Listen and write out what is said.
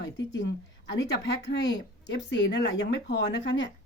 อยที่จริง อันนี้จะแพ็คให้ FC นั่นแหละยังไม่พอนะคะเนี่ย